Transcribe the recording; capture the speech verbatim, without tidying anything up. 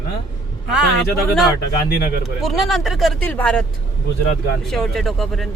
ना? हा, आता ह्याच्यात पूर्ण- वाटतं गांधीनगर पर्यंत. पूर्ण नंतर करतील भारत. गुजरात, गांधी. शेवटच्या टोकापर्यंत.